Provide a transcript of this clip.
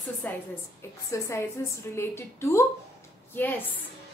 Exercises related to, yes,